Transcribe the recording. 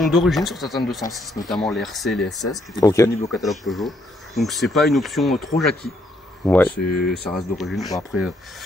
D'origine sur certains 206, notamment les RC et les SS, qui étaient disponibles au catalogue Peugeot. Donc c'est pas une option trop jackie. Ouais. Ça reste d'origine. Bon, après,